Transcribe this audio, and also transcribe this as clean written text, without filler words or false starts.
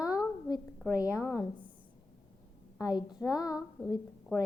With crayons. I draw with crayons.